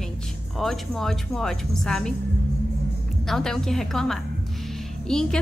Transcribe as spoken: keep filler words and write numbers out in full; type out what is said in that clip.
Gente. Ótimo, ótimo, ótimo, sabe? Não tenho o que reclamar. E em